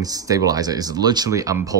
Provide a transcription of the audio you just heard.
Stabilizer is literally